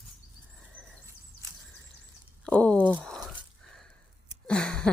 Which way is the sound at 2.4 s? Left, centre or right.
Centre.